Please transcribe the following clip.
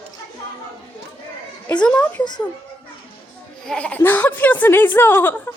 Ezo ne yapıyorsun? Ne yapıyorsun Ezo?